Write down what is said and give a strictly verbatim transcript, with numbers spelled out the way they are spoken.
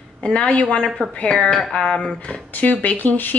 And now you want to prepare um, two baking sheets.